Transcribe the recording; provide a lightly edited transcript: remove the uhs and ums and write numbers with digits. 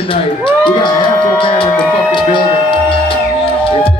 Tonight, we got Afroman in the fucking building.